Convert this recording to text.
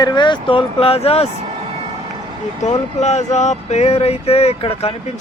Airways toll plazas. ఈ toll plaza పేరైతే ఇక్కడ.